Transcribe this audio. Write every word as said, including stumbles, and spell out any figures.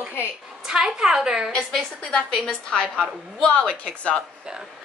Okay. Thai powder. It's basically that famous Thai powder. Wow, it kicks up. Yeah.